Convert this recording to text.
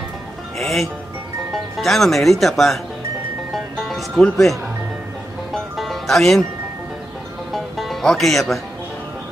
Ey, ya no me grita, pa. Disculpe. Está bien. Ok, apa.